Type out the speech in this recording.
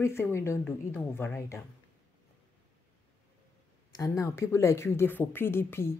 Everything we don't do, you don't override them. And now people like you there for PDP.